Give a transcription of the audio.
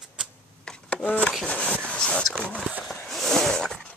Okay, so that's cool.